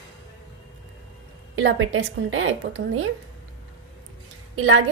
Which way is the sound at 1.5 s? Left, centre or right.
Right.